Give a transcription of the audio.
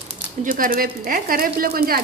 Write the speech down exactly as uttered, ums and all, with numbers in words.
கொஞ்சம் கருவேப்பிலை, கருவேப்பிலை கொஞ்சம்.